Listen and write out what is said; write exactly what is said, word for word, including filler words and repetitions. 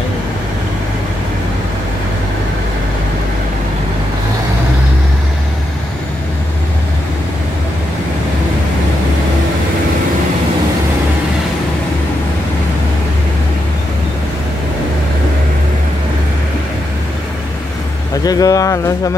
Aja ga ano sa.